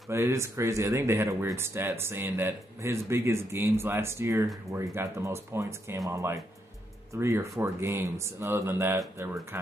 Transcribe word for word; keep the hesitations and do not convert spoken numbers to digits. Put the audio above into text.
But it is crazy. I think they had a weird stat saying that his biggest games last year, where he got the most points, came on like three or four games. And other than that, there were kind